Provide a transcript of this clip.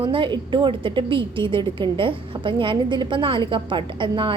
ഒന്ന് ഇട്ട് കൊടുത്തിട്ട് ബീറ്റ് ചെയ്തെടുക്കുന്നുണ്ട്. അപ്പം ഞാനിതിലിപ്പോൾ 4 കപ്പാട്ട്.